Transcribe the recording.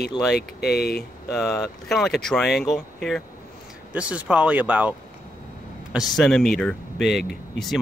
Like a kind of like a triangle here. This is probably about a centimeter big. You see